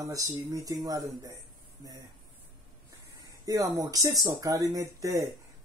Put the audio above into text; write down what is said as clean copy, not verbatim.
話、ミーティングあるんで、ね。今もう季節の変わり目って、